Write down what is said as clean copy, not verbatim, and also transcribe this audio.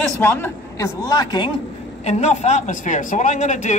This one is lacking enough atmosphere. So what I'm going to do